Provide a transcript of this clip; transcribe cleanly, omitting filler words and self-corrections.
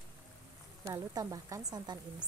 Lalu tambahkan santan instan.